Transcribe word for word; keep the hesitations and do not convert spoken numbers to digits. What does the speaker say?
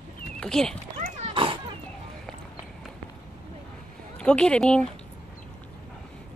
Go get it. Go get it, Bean.